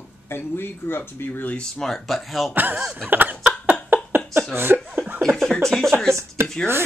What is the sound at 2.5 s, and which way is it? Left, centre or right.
Speech, right.